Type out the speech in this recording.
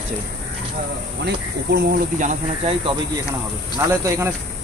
অনেক উপর মহল অব্দি জানাশোনা চাই, তবে কি এখানে হবে, নাহলে তো এখানে।